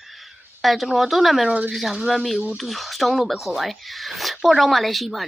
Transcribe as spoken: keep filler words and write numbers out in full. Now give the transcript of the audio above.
အဲကျွန်တော်သူ့နာမည်တော့ဒီစားမမှတ်မိဘူး။သူ stone လို့ပဲခေါ်ပါတယ်။ပေါ်တော့မှလည်းရှိပါတယ်။